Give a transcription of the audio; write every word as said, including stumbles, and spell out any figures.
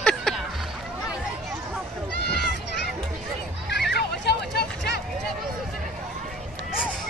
Yeah.